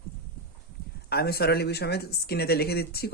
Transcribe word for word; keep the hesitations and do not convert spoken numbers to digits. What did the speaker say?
আমি স্বরলিপি সমেত স্ক্রিনেতে লিখে দিচ্ছি।